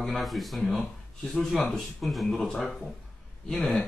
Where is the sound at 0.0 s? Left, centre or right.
Centre.